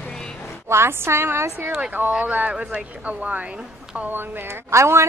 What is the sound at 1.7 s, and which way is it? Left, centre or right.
Speech, right.